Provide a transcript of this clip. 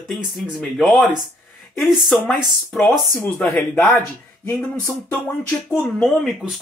Tem strings melhores, eles são mais próximos da realidade e ainda não são tão antieconômicos.